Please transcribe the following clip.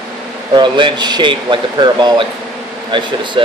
Or a lens shape like a parabolic, I should have said.